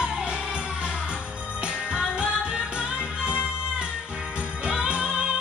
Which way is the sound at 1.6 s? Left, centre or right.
Right.